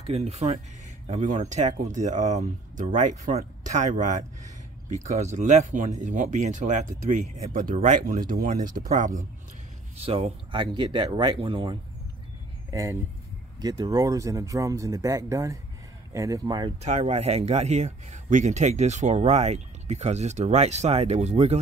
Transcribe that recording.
In the front, and we're going to tackle the right front tie rod, because the left one, it won't be until after 3, but the right one is the one that's the problem. So I can get that right one on and get the rotors and the drums in the back done. And if my tie rod hadn't got here, we can take this for a ride, because it's the right side that was wiggling.